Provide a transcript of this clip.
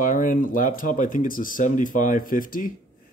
Laptop. I think it's a 7550.